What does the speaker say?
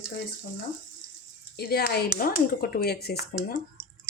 వేసుకుందాం. ఇదే ఆయిల్లో ఇంకొక 2 ఎగ్స్ వేసుకుందాం.